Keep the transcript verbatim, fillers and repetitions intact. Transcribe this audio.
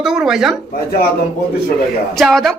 কত করে ভাইজান? ভাই, চাওয়া দাম পঁচিশশো টাকা। চাওয়া দাম।